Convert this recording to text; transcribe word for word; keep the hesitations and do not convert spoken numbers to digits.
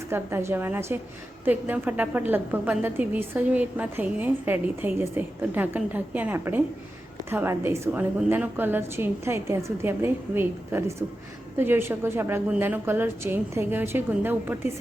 કરતા જવાના છે. તો એકદમ ફટાફટ લગભગ પંદરથી વીસ જ મિનિટમાં થઈને રેડી થઈ જશે. તો ઢાંકણ ઢાંકી અને આપણે થવા દઈશું અને ગુંદાનો કલર ચેન્જ થાય ત્યાં સુધી આપણે વેઇટ કરીશું. તો જોઈ શકો છો, આપણા ગુંદાનો કલર ચેન્જ થઈ ગયો છે. ગુંદા ઉપરથી.